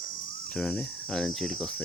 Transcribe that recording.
చూడండి, ఆ నుంచి ఇడికి వస్తాయి.